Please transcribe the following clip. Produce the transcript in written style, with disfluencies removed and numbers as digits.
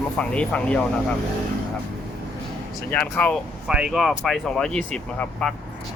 มาฝั่งนี้ฝั่งเดียวนะครับ สัญญาณเข้าไฟก็ไฟ 220 นะครับปลั๊ก